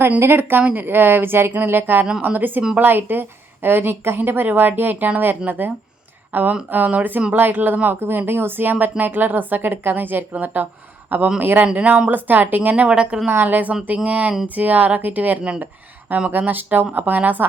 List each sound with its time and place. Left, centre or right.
0.2 s speech: right
11.6 s speech: right
13.2 s speech: right
15.6 s a sound: right
16.5 s speech: right